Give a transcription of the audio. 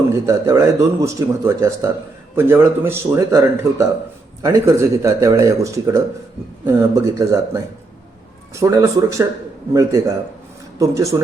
घेता त्यावेळा या दोन गोष्टी महत्त्वाच्या असतात. पण ज्यावेळेला तुम्ही सोने तारण ठेवता आणि कर्ज घेता त्यावेळेला या गोष्टीकडं बघितलं जात नाही. सोन्याला सुरक्षा मिळते का? तुमचे सोने.